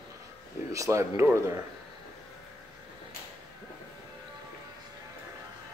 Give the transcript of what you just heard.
Need a sliding door there.